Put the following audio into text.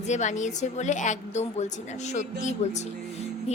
যে বানিয়েছে বলে একদম বলছি না, সত্যিই বলছি।